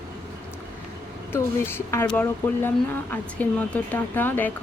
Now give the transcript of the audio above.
তো বেশি আর বড় করলাম না, আজকের মতো টাটা, দেখা।